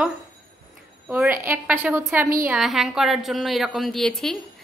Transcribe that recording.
ওর এক পাশে হচ্ছে আমি হ্যাং করার জন্য এরকম দিয়েছি।